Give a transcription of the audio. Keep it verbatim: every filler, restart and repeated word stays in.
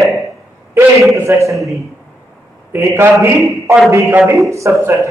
A intersection B, A का भी और बी का भी सबसेट।